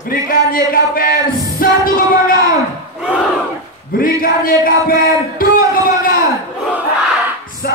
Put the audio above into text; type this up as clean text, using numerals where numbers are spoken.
Berikan YKPN satu kebanggaan. Berikan YKPN dua kebanggaan.